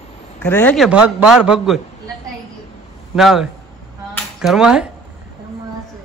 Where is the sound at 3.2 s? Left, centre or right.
Centre.